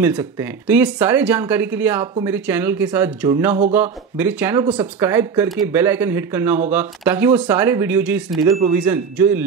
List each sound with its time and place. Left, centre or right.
0.0 s speech: centre
8.4 s speech: right
8.9 s speech: centre